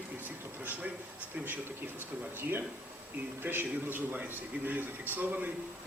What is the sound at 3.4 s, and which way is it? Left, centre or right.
A man's voice, right.